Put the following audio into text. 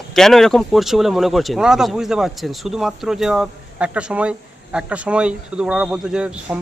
কেন এরকম করছে বলে মনে করছেন? ওনারা তো বুঝতে পারছেন, শুধুমাত্র যে একটা সময় শুধু ওনারা বলতো যে।